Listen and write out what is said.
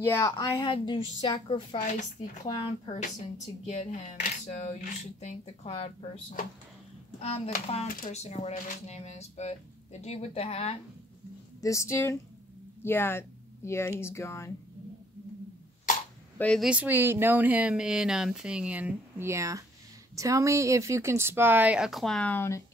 Yeah, I had to sacrifice the clown person to get him, so you should thank the cloud person. The clown person or whatever his name is, but the dude with the hat. This dude? Yeah, he's gone. But at least we known him in thing, and yeah. Tell me if you can spy a clown.